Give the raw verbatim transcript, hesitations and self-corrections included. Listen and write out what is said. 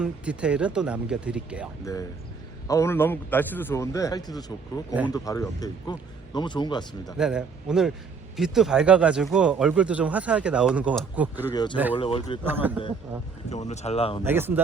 디테일은 또 남겨드릴게요. 네. 아, 오늘 너무 날씨도 좋은데 사이트도 좋고 공원도 바로 옆에 있고 너무 좋은 것 같습니다. 네네. 오늘 빛도 밝아가지고 얼굴도 좀 화사하게 나오는 것 같고. 그러게요. 제가 네. 원래 얼굴이 까만데 이렇게 오늘 잘 나오네요. 알겠습니다.